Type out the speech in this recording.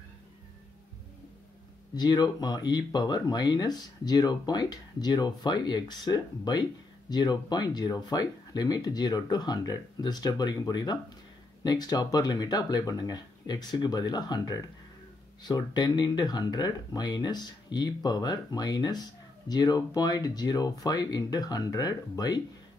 0 e power minus 0.05 x by 0.05, limit 0 to 100. இந்த step வரைக்கும் புரியுதா? நெக்ஸ்ட் அப்பர் லிமிட்டை அப்ளை பண்ணுங்கள். எக்ஸுக்கு பதிலாக 100. So 10 into 100 minus e power minus 0.05 into 100 by.